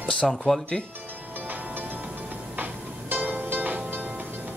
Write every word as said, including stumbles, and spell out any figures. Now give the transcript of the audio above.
Sound quality.